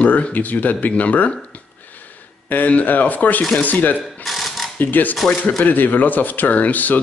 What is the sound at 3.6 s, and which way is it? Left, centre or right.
Speech, left.